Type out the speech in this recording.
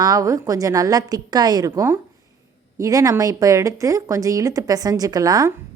மாவு கொஞ்சம் நல்லா திக்காக இருக்கும். இதை நம்ம இப்போ எடுத்து கொஞ்சம் இழுத்து பிசைஞ்சுக்கலாம்.